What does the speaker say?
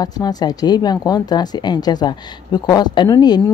Watena ase akyɛ, ebi anka ɔntena ase ɛnkyɛ saa because ɛno ne yɛ new.